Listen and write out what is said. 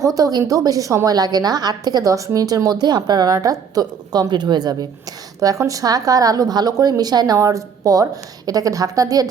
হতেও কিন্তু বেশি সময় লাগে না, 8 থেকে 10 মিনিটের মধ্যে আপনার রান্নাটা তো কমপ্লিট হয়ে যাবে। তো এখন শাক আর আলু ভালো করে মিশায় নেওয়ার পর এটাকে ঢাকনা দিয়ে।